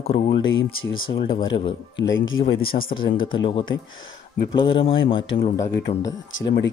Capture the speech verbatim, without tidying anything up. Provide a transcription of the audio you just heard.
കുറവുകളുടെയും ചികിത്സകളുടെ വരവ് ലൈംഗിക വൈദ്യശാസ്ത്ര രംഗത്ത് ലോകത്തെ വിപ്ലവകരമായ മാറ്റങ്ങൾ ഉണ്ടാക്കിയിട്ടുണ്ട്. ചില മെഡിക്കൽ.